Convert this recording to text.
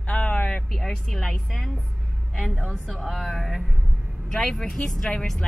Our PRC license and also his driver's.